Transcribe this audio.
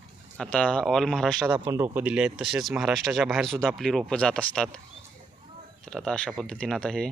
आता ऑल महाराष्ट्रात आपण रोपं दिली आहेत, तसेच महाराष्ट्राच्या बाहेरसुद्धा आपली रोपं जात असतात. तर आता अशा पद्धतीनं आता हे.